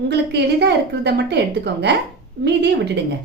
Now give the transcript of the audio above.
உங்களுக்கு எளிதாக இருக்கிறத மட்டும் எடுத்துக்கோங்க, மீதியை விட்டுடுங்க.